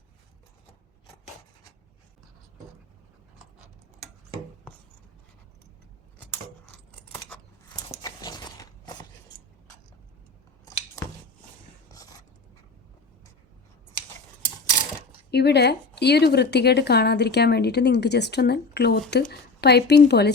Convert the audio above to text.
ഇവിടെ ഈ ഒരു വൃത്തികേട് കാണാതിരിക്കാൻ വേണ്ടിയിട്ട് നിങ്ങൾക്ക് ജസ്റ്റ് ഒന്ന് ക്ലോത്ത് പൈപ്പിംഗ് പോലെ.